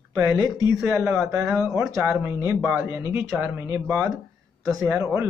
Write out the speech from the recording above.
पहले 30,000 लगाता है और 4 महीने बाद, यानी कि 4 महीने बाद 10,000 और।